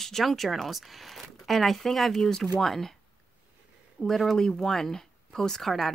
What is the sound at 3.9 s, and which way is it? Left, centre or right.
Speech, centre.